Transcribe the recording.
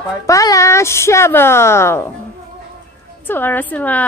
Pala Shovel. So, ara sila.